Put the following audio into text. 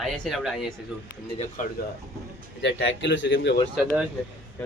અહીંયા છે ને આપણે અહીંયા છે, જો તમને દેખાડું તો અત્યારે ઢાંકેલું છે, કેમ કે વરસાદ આવે છે ને.